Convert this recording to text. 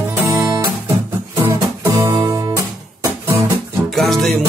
Каждый.